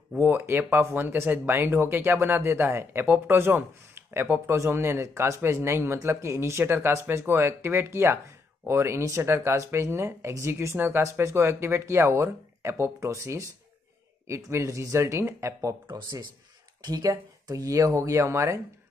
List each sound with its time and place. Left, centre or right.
0.2 s speech: right
15.9 s speech: right
17.0 s speech: right